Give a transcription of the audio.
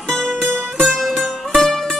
(no speech)